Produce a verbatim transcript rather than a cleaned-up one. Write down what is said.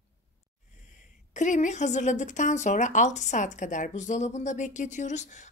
Kremi hazırladıktan sonra altı saat kadar buzdolabında bekletiyoruz.